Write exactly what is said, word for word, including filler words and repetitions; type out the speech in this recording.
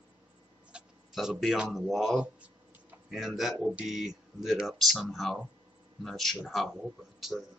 That'll be on the wall, and that will be lit up somehow. I'm not sure how, but uh,